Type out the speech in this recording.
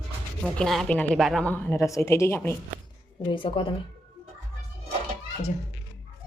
મૂકીને આવ્યા પિનલની બારમાં અને રસોઈ થઈ જઈ આપણી, જોઈ શકો તમે. જો.